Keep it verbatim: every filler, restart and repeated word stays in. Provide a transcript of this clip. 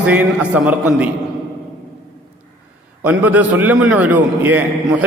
ഹുസൈൻ അസമർഖന്ദി. ഒൻപത് സുല്ലമുൽ ഉലൂം എ.